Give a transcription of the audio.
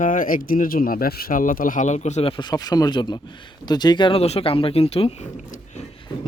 একদিনের জন্য, ব্যবসা আল্লাহ তাআলা হালাল করছে, ব্যবসা সবসময়ের জন্য। তো যেই কারণে দর্শক আমরা কিন্তু।